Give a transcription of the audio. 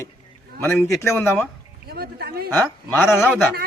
మనం ఇంకెట్లే ఉందామా? మారాలనా వద్దా?